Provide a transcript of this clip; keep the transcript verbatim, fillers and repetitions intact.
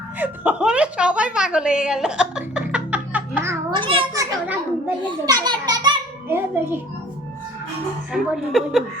তোমরা সবাই পাগল হয়ে গেল। না, ও ওরা দুই ভাইয়ে দেখবে। এ বেশি বলি বলি।